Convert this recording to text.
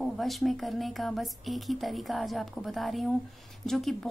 वश में करने का बस एक ही तरीका आज आपको बता रही हूँ, जो कि।